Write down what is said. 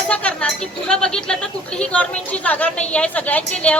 कसं करणार की पुढं बघितलं तर कुठलीही गव्हर्नमेंटची जागा नाही आहे, सगळ्यांचे.